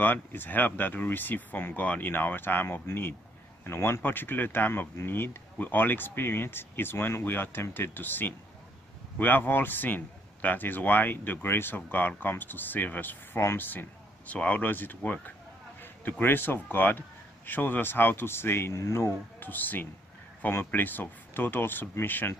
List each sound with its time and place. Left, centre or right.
0.0 s a man's voice: left
19.4 s a man's voice: left